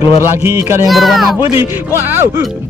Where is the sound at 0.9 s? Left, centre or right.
Centre.